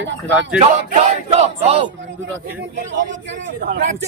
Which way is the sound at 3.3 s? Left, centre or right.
Right.